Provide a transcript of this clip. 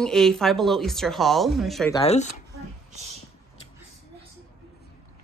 A Five Below Easter haul. Let me show you guys.